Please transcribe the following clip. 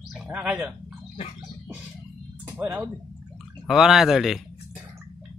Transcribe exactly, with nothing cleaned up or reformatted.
হ্যাঁ, খাই যা। হয় না। হওয়া নাই তো এটি।